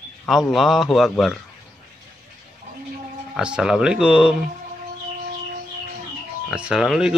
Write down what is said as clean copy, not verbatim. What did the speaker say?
Allahu Akbar. Assalamualaikum. Assalamualaikum.